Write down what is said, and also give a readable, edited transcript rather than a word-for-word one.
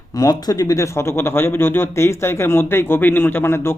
মৎস্যজীবীদের সতর্কতা হয়ে যাবে। যদিও 23 তারিখের মধ্যেই গভীর নিম্নচাপ মানে।